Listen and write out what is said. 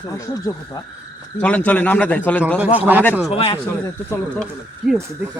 আশ্চর্য কথা। চলেন চলেন, আমরা যাই, চলেন তো। আমাদের সবাই একসাথে যাই তো, চলো তো। কি হচ্ছে দেখি।